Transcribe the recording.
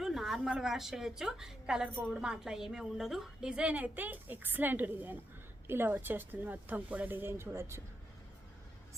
Normal wash చేయొచ్చు, colour పోవడం అట్లా ఏమీ ఉండదు. డిజైన్ అయితే ఎక్సలెంట్ డిజైన్ ఇలా వచ్చేస్తుంది. మొత్తం కూడా డిజైన్ చూడొచ్చు.